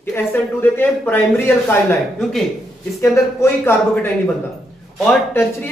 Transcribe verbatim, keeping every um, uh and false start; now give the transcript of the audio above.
कि S N to देते हैं primary alkyl halide, क्योंकि इसके अंदर कोई कार्बोकेटाइन नहीं बनता, और टर्शरी।